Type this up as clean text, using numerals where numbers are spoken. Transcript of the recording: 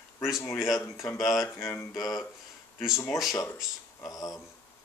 Recently we had them come back and do some more shutters.